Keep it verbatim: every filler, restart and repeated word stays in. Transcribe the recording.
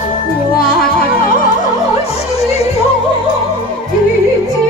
私を。